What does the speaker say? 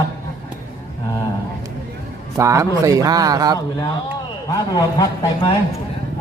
3 4 5ครับ อยู่แล้วมาบวกครับแต่งไหม